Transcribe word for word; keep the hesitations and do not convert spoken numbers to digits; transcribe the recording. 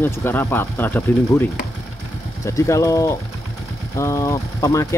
Juga rapat terhadap dinding boring. Jadi kalau eh, pemakaian.